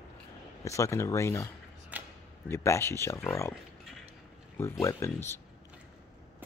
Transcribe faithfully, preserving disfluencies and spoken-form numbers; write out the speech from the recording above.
It's like an arena. You bash each other up with weapons.